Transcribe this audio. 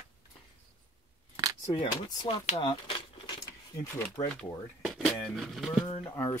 So yeah, let's slap that into a breadboard and learn our